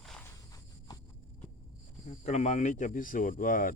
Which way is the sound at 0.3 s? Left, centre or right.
Centre.